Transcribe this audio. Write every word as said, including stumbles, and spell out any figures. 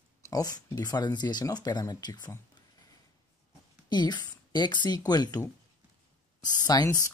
Of differentiation of parametric form. If x equal to sine.